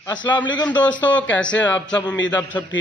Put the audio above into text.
अस्सलाम वालेकुम दोस्तों, कैसे हैं आप सब? उम्मीद आप सब ठीक।